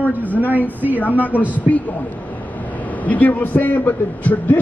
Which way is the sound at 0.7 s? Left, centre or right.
Right.